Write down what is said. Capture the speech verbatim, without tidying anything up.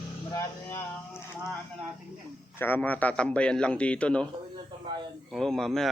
Marami na ang mga ano natin yan. Tsaka mga tatambayan lang dito, no? Gawin ng tambayan. Oo, mamaya.